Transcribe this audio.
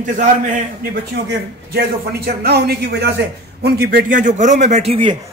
इंतजार में है अपनी बच्चियों के जहेज़ और फर्नीचर ना होने की वजह से उनकी बेटियां जो घरों में बैठी हुई है।